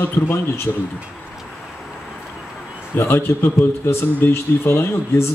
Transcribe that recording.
Türban geçirildi. Ya AKP politikasının değiştiği falan yok. Gezi.